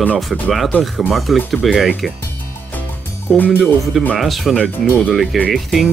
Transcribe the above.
Vanaf het water gemakkelijk te bereiken. Komende over de Maas vanuit noordelijke richting.